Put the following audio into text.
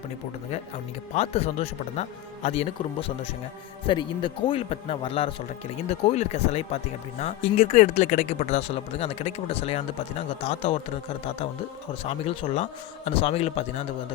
பண்ணி போட்டிருந்துங்க. அவர் நீங்கள் பார்த்து சந்தோஷப்பட்டிருந்தா அது எனக்கு ரொம்ப சந்தோஷங்க. சரி, இந்த கோயில் பற்றின வரலாறு சொல்கிறேன் கேளுங்க. இந்த கோயில் இருக்க சிலை பார்த்தீங்க அப்படின்னா இங்கே இருக்கிற இடத்துல கிடைக்கப்பட்டதாக சொல்லப்படுதுங்க. அந்த கிடைக்கப்பட்ட சிலையை வந்து பார்த்தீங்கன்னா அங்கே தாத்தா ஒருத்தர் இருக்கிற தாத்தா வந்து அவர் சாமிகள் சொல்லலாம். அந்த சாமிகளை பார்த்தீங்கன்னா அந்த